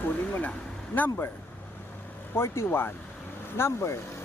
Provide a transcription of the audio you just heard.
Kunin mo na. Number 41. Number